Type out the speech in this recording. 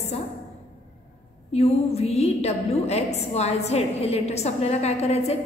U, V, W, X, Y, Z हे letters आपल्याला काय करायचे?